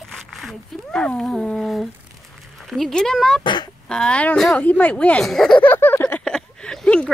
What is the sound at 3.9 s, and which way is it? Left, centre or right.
Speech, centre.